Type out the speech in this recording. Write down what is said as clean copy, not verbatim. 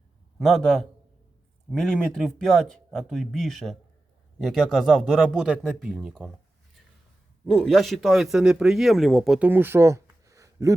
Надо міліметрів 5, а то й більше, як я казав, доработать напильником. Ну, я вважаю, це неприемлемо, тому що.